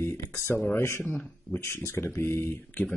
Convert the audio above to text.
Acceleration, which is going to be given